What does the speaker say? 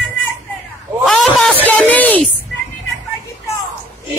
Όπως και εμείς! Δεν είναι φαγητό!